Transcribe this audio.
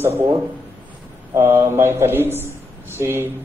Support, my colleagues, Sri